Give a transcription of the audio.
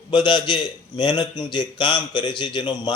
બધા જે મહેનતનું જે કામ કરે છે, જેનો.